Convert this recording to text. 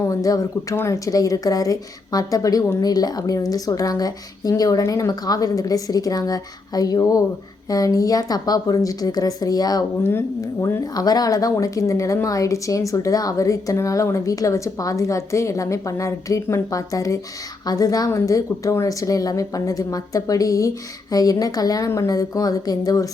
வந்து அவர் குற்ற உணர்ச்சியில் இருக்கிறாரு, மற்றபடி ஒன்றும் இல்லை அப்படின்னு வந்து சொல்கிறாங்க. இங்கே உடனே நம்ம காவேரி இருந்துக்கிட்டே சிரிக்கிறாங்க. ஐயோ நீயா தப்பாக புரிஞ்சிட்டு இருக்கிற சரியா, உன் அவரால் தான் உனக்கு இந்த நிலைமை ஆயிடுச்சேன்னு சொல்லிட்டு தான் அவர் இத்தனை நாளாக உன்னை வீட்டில் வச்சு பாதுகாத்து எல்லாமே பண்ணார், ட்ரீட்மெண்ட் பார்த்தாரு. அதுதான் வந்து குற்ற உணர்ச்சியில் எல்லாமே பண்ணுது. மற்றபடி என்ன கல்யாணம் பண்ணதுக்கும் அதுக்கு எந்த ஒரு